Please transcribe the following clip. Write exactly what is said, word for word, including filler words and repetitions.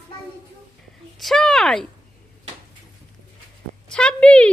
ছয়, ছাব্বিশ।